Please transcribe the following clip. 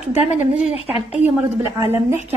دائما لما نيجي نحكي عن اي مرض بالعالم نحكي.